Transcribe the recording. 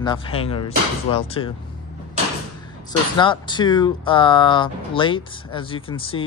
Enough hangers as well too. So it's not too late, as you can see.